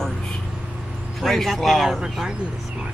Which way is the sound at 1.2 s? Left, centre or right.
Centre.